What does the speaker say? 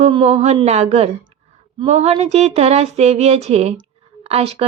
મોહન નાગર. મોહન જે ધરા સેવ્ય છે.